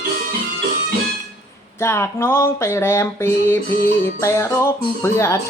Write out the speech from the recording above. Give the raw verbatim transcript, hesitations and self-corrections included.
จากน้องไปแรมปีพี่ไปรบเพื่อ